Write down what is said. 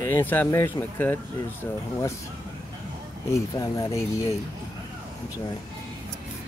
Inside measurement cut is what's 85, not 88. I'm sorry.